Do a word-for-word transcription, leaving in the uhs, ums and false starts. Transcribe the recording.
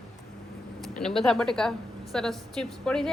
અને બધા બટેકા સરસ ચિપ્સ પડી જાય.